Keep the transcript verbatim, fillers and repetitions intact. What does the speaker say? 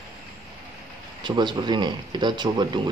Coba seperti ini. Kita coba tunggu.